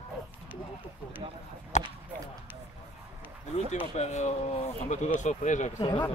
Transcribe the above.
L'ultimo per una battuta sorpresa che sto.